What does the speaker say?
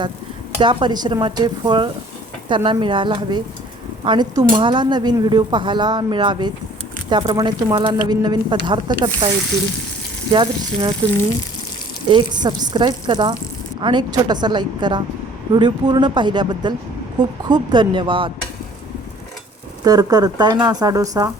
त्या परिश्रमाचे फळ त्यांना मिळायला हवे आणि तुम्हाला नवीन व्हिडिओ पाहायला मिळावेत, त्याप्रमाणे तुम्हाला नवीन नवीन पदार्थ करता येतील या दृष्टीनं तुम्ही एक सबस्क्राईब करा आणि एक छोटासा लाईक करा. व्हिडिओ पूर्ण पाहिल्याबद्दल खूप खूप धन्यवाद. तर करताय ना असा डोसा?